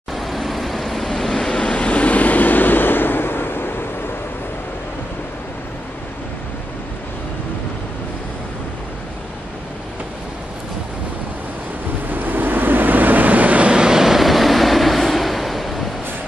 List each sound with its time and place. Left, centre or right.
0.1 s vehicle: centre; by 3.7 s left
12.1 s waves: right
13.7 s vehicle: centre
14.0 s vehicle: centre